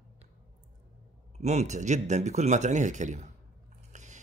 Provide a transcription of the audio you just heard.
ممتع جدا بكل ما تعنيه الكلمة.